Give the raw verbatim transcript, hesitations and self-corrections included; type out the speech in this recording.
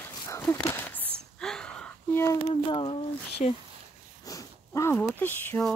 Я ожидала вообще. А вот еще.